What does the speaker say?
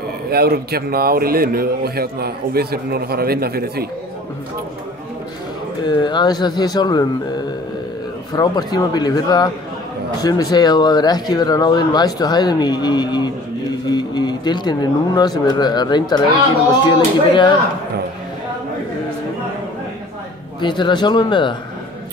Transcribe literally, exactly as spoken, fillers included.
Evrópukeppnina að ári liðnu og, hérna, og við þurfum núna að fara að vinna fyrir því. Uh, aðeins að þér sjálfum, uh, frábært tímabil í fyrra. Sumir segja að þú hafir ekki verið að ná þínum hæstu hæðum í, í, í, í, í, í deildinni núna sem er reyndar ekki nema sjö leiki byrjaðir. Finnst þér það sjálfum með það?